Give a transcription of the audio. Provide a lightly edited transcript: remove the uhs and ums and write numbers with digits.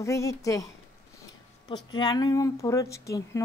Видите, постоянно имам поръчки, но